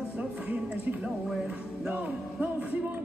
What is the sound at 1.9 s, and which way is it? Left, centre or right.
Speech, right.